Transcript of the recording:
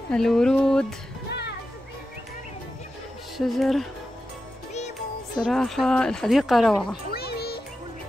الورود، الشجر، صراحة الحديقة روعة.